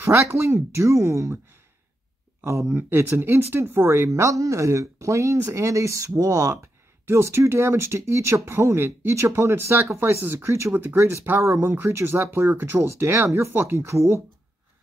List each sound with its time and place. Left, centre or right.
0.0 s speech: right
2.4 s speech: right